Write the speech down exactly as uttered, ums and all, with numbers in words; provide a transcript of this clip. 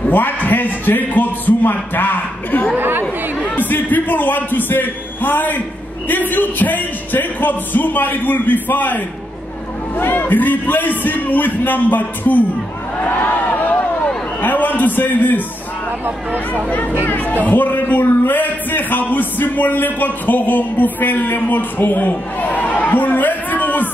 What has Jacob Zuma done? You see, people want to say, hi, if you change Jacob Zuma, it will be fine. Replace him with number two. I want to say this. Gore bolwetse ga bo simolole ko tlhogong bo felele mo tlhogong. Bolwetse bo bo.